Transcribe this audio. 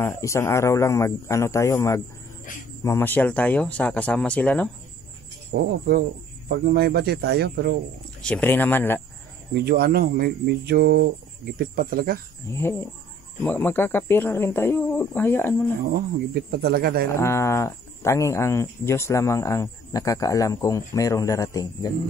Isang araw lang mamasyal tayo sa kasama sila, no? Oo, pero pag may budget tayo, pero Siyempre naman la. Medyo ano, medyo gipit pa talaga. Eh, magkakapira rin tayo, hayaan mo na. Oo, gipit pa talaga dahil ano. Tanging ang Diyos lamang ang nakakaalam kung mayroong darating. Ganun.